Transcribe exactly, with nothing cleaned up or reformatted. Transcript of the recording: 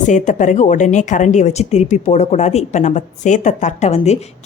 சேர்த்த பிறகு உடனே கரண்டியை வச்சு திருப்பி போடக்கூடாது. இப்போ நம்ம சேர்த்த தட்டை வந்து.